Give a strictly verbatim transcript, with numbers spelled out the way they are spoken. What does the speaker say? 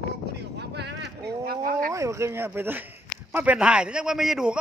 โอ้ยมันคือไงไป มาเป็นหายแต่ยังว่าไม่ได้ดูก็